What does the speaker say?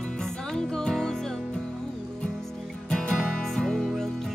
The sun goes up, the moon goes down. This whole world keeps.